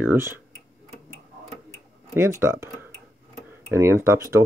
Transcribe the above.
Here's the endstop. And the endstop's still